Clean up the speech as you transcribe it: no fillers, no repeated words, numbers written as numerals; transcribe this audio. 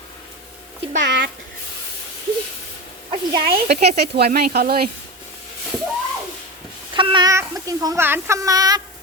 10 บาท เอาสีใด ไปเทใส่ถ้วยไหมเขาเลยคำมากมากินของหวานคำมาก